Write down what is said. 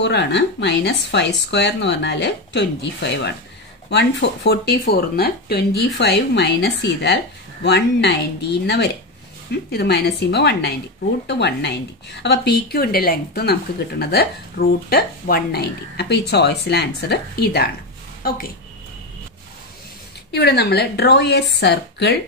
ആണ്. Minus 5 square എന്ന് പറഞ്ഞാൽ 25 ആണ്. 144-ന്ന് 25 മൈനസ് ചെയ്താൽ 190 എന്ന് വരും. ഇത് മൈനസ് ചെയ്യുമ്പോൾ 190, റൂട്ട് 190. അപ്പോൾ PQവിന്റെ ലെങ്ത് നമുക്ക് കിട്ടുന്നത് റൂട്ട് 190. അപ്പോൾ ഈ ചോയ്സിലെ ആൻസർ ഇതാണ്. ഓക്കെ, ഇവിടെ നമ്മൾ draw A circle.